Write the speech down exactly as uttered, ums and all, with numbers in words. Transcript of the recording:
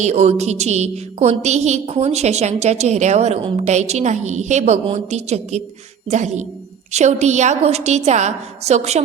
ओळखीची कोणतीही खूण शशांकच्या चेहऱ्यावर उमटायची नाही हे बघून ती चकित झाली. शेवटी या गोष्टीचा सोक्ष.